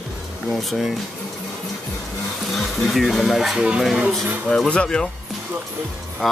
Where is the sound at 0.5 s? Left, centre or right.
Centre.